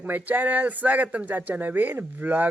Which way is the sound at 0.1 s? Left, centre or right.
Right.